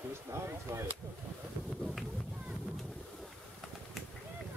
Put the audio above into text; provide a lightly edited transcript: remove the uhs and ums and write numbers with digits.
Haben zwei.